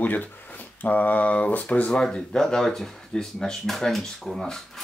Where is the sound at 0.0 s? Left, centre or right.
Left.